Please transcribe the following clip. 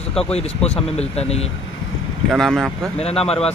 उसका कोई रिस्पॉन्स हमें मिलता नहीं है। क्या नाम है आपका? मेरा नाम अरबाज।